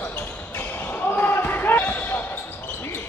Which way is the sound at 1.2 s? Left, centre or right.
Left.